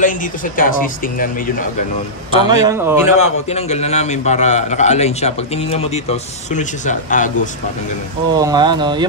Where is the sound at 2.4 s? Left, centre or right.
Centre.